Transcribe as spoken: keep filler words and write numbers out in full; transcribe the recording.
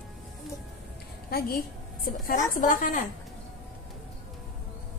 Lagi. Sekarang sebelah kanan.